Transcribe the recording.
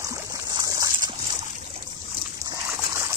(no speech)